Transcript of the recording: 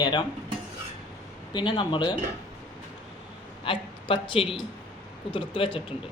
പിന്നെ നമ്മൾ പച്ചരി കുതിർത്ത് വെച്ചിട്ടുണ്ട്.